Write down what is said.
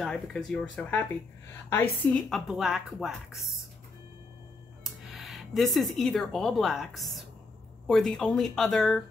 Die because you're so happy. I see a black wax. This is either all blacks or the only other.